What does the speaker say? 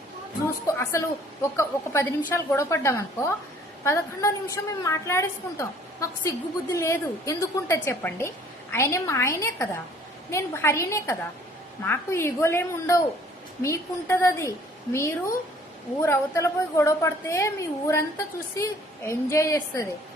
చూసుకో. అసలు ఒక 10 నిమిషాలు గొడవ పడ్డామనుకో, 11వ నిమిషం మేము మాట్లాడేసుకుంటాం. మాకు సిగ్గు బుద్ధి లేదు. ఎందుకుంటే చెప్పండి? ఆయనే మా ఆయనే కదా, నేను భార్యనే కదా. మాకు ఈగోలేమి ఉండవు, మీకుంటది అది. మీరు ఊరవతల పోయి గొడవ పడితే మీ ఊరంతా చూసి ఎంజాయ్ చేస్తుంది.